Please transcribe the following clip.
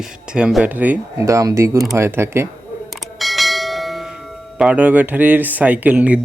Lithium battery দাম দ্বিগুণ হয়ে থাকে। পাউডার ব্যাটারির সাইকেল।